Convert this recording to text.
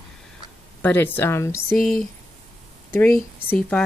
But it's C3, C5,